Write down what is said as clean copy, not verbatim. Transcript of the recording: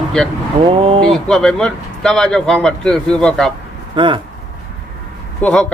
7 โอ้ ตีขั้วไปหมด แต่ว่าเจ้าของบัตรซื้อ ซื้อบ่กลับ ผู้เขา